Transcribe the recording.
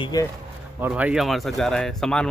ठीक है। और भाई हमारे साथ जा रहा है, सामान।